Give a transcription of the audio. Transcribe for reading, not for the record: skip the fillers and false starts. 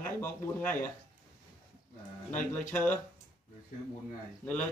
ថ្ងៃបង4ថ្ងៃហ៎នៅលើឈើ លើឈើ4ថ្ងៃ នៅលើ។